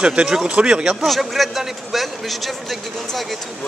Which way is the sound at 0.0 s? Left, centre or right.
Centre.